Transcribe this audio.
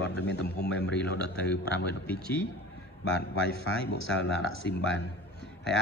ដែលមានទំហំ memory រហូតដល់ទៅ 512 GB បាទ Wi-Fi បូក cellular ដាក់ SIM បាន។